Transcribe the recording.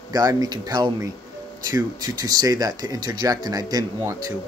Guide me, compel me to say that, to interject, and I didn't want to.